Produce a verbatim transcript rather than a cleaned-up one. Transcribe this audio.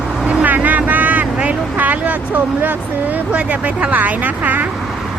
ขึ้นมาหน้าบ้านไว้ลูกค้าเลือกชมเลือกซื้อเพื่อจะไปถวายนะคะ